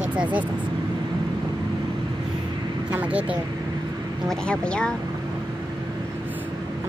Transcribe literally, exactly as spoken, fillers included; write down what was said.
Into existence. And I'm gonna get there. And with the help of y'all, I'm